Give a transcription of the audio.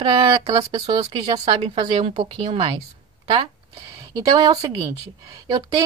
para aquelas pessoas que já sabem fazer um pouquinho mais, tá? Então é o seguinte, eu tenho